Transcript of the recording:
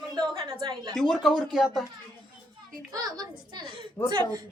मग दवाखान्यात जायला. ती वर का वर की आता? वर का वर?